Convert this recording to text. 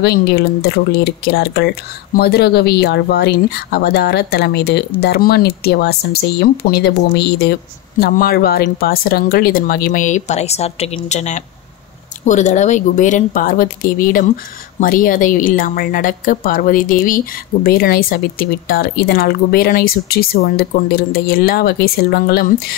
இங்கு எழுந்தருளியிருக்கிறார்கள். மதுரகவி ஆழ்வாரின் அவதார தலம் இது. தர்ம நித்திய வாசம் செய்யும் புனித பூமி இது. நம்மாழ்வாரின் பாசுரங்கள் இதன் மகிமையை பறைசாற்றுகின்றன. ஒரு தடவை குபேரன் பார்வதி தேவியிடம் மரியாதை இல்லாமல் நடக்க பார்வதி தேவி குபேரனை சபித்து விட்டார். இதனால் குபேரனை சுற்றி சூழ்ந்து கொண்டிருந்த எல்லா வகை செல்வங்களும்